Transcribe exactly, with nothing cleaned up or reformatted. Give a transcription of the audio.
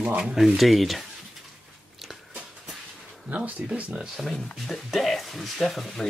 Lung. Indeed. Nasty business. I mean, d- death is definitely.